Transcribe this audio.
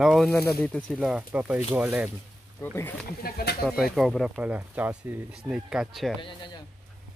Nauna na dito sila, Totoy Golem. Totoy Cobra pala, tsaka si Snake Catcher.